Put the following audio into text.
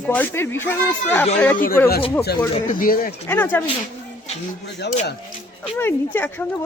গল্পের বিষয়বস্তু আপনারা কি করে উপভোগ করবেন? এই নাও, চাবি নাও। আমরা নিচে একসঙ্গে।